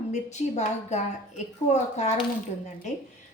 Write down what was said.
మిర్చి బాగా ఎక్కువ కారం ఉంటుందండి.